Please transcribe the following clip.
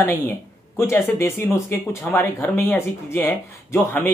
नहीं है। कुछ ऐसे देसी नुस्खे, कुछ हमारे घर में ही ऐसी चीजें हैं जो हमेशा।